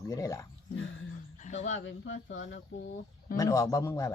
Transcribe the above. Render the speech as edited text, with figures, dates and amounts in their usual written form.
อยู่ได้ล่ะ ก็ว่าเป็นพ่อสอนนะปู มันออกบ่มึงว่า